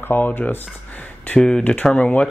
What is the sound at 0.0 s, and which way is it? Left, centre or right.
Cutlery, left.